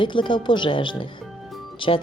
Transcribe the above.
Викликав пожежних.